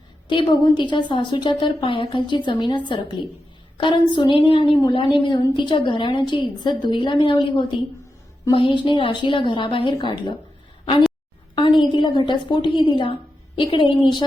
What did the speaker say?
ते बघून तिच्या सासूच्या तर पायाखालची जमीनच सरकली, कारण सुनेने आणि मुलाने मिळून तिच्या घराण्याची इज्जत धुळीला मिळवली होती. महेशने राशीला घराबाहेर काढलं आणि तिला घटस्फोटही दिला. इकडे निशा.